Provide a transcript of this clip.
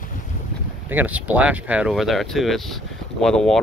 They got a splash pad over there too. It's where the water.